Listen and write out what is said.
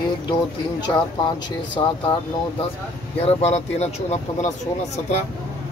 1 2 3 4 5 6 7 8 9 10 11 12 13 14 15 16 17।